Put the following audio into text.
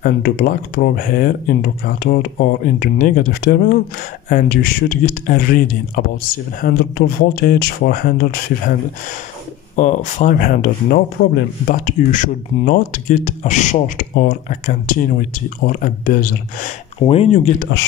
And the black probe here in the cathode or in the negative terminal, and you should get a reading about 700 voltage, 400, 500, 500, no problem. But you should not get a short or a continuity or a buzzer. When you get a